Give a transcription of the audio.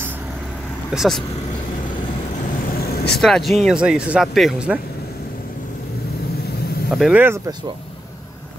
Dessas estradinhas aí, esses aterros, né? Tá beleza, pessoal?